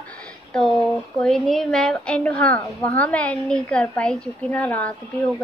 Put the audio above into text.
तो कोई नहीं, मैं एंड हाँ वहाँ मैं एंड नहीं कर पाई क्योंकि ना रात भी हो गई।